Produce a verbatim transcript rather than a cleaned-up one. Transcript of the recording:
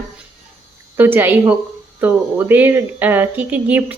তো যাই হোক, তো ওদের কী কী গিফট।